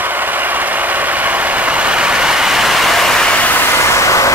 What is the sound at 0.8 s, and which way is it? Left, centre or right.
Vehicle, right.